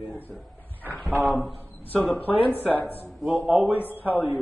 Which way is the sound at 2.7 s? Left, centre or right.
Left.